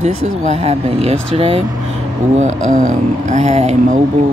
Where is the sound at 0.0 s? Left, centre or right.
Right.